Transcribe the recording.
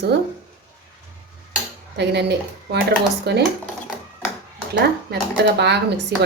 తగినన్ని వాటర్ పోసుకొని ఇట్లా మెత్తగా బాగా మిక్సీ.